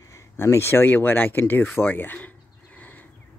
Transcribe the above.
Let me show you what I can do for you.